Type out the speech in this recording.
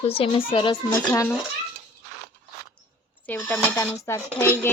છે મેં સરસ મજાનું સેવ ટમેટાનું શાક થઈ ગયું.